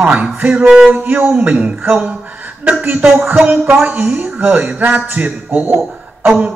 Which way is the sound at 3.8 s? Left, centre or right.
Right.